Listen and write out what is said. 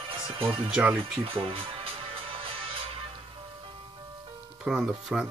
It's supposed to jolly people. Put on the front.